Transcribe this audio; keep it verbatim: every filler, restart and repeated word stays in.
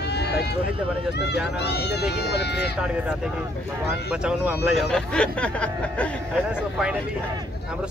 Like रोहितले भने जस्तो बिहान हिजोदेखि नै मैले प्रे स्टार्ट गरिरहेको थिएँ कि भगवान् बचाउनु हामीलाई अब, होइन? सो फाइनली हाम्रो।